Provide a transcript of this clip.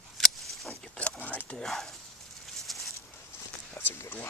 Let me get that one right there. That's a good one.